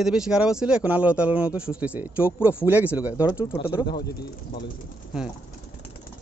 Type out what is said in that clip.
বেশি খারাপ ছিল, এখন আল্লাহ তাআলার মতো সুস্থ হয়েছে। চোখ পুরো ফুলে গেছিল, ধরো চোখ ছোট্ট ধরো। হ্যাঁ।